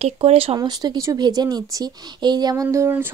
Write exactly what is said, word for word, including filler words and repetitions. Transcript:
এক করে সমস্ত কিছু ভেজে নিচ্ছি। এই যেমন ধরুন।